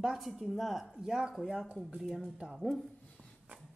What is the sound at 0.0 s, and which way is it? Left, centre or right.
Speech, centre.